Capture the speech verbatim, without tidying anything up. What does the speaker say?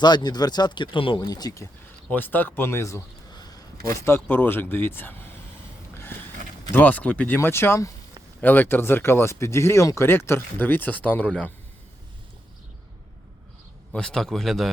Задні дверцятки тоновані тільки. Ось так понизу. Ось так порожик, дивіться. Два склопідіймача, електродзеркала з підігрівом, коректор, дивіться стан руля. Ось так виглядає.